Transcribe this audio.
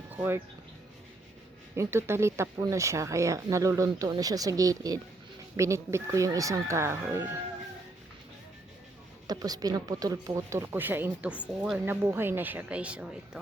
Court. Yung totally tapo na siya, kaya nalulunto na siya sa gilid. Binitbit ko yung isang kahoy. Tapos pinuputol-putol ko siya into four. Nabuhay na siya, guys. Oh, ito.